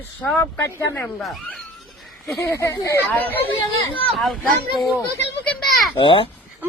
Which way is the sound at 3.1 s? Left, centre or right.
Left.